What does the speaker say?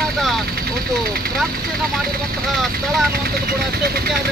ಒಂದು ಕ್ರಾಂತಿಯನ್ನು ಮಾಡಿರುವಂತಹ ಸ್ಥಳ ಅನ್ನುವಂಥದ್ದು ಕೂಡ ಅಷ್ಟೇ ಮುಖ್ಯ.